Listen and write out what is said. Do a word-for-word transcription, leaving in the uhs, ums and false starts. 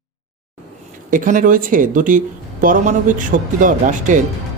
এখানে রয়েছে দুটি পারমাণবিক শক্তিধর রাষ্ট্রের।